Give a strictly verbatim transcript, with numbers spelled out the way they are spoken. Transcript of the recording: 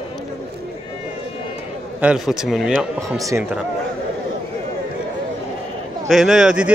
ألف وثمنمية وخمسين درهم. غير هنايا هادي.